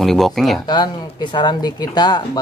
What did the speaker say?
Di booking ya? Kan kisaran di kita.